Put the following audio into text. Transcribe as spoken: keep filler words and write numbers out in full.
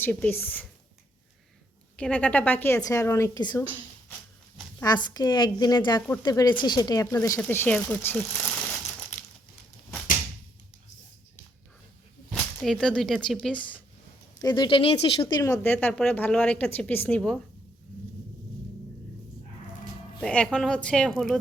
Three piece কেনাকাটা বাকি আছে আর অনেক কিছু। আজকে একদিনে যা করতে পেরেছি সেটাই আপনাদের সাথে শেয়ার করছি। এই তো দুইটা থ্রি পিস, তো এই দুইটা নিয়েছি সুতির মধ্যে, তারপরে ভালো আরেকটা থ্রি পিস নিব। তো এখন হচ্ছে হলুদ।